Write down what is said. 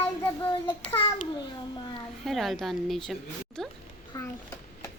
Böyle kalmıyor mu abi? Herhalde anneciğim. Hayır.